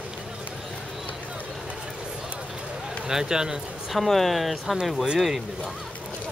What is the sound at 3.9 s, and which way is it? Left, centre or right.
Speech, centre.